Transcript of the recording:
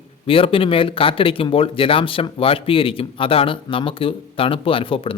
വിയർപ്പിനുമേൽ കാറ്റടിക്കുമ്പോൾ ജലാംശം ബാഷ്പീകരിക്കും. അതാണ് നമുക്ക് തണുപ്പ് അനുഭവപ്പെടുന്നത്.